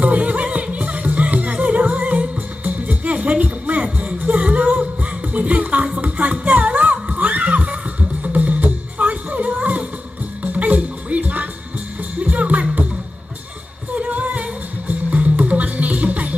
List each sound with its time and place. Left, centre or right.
0.0 s music: right
6.4 s heart sounds: right
10.4 s music: right
13.9 s music: right